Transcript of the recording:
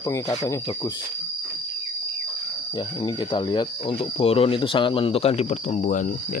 Pengikatannya bagus. Ya, ini kita lihat untuk boron itu sangat menentukan di pertumbuhan ya.